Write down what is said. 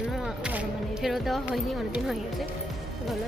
মানে ফেরত দেওয়া হয়নি, অনেকদিন হয়ে গেছে। ভালো।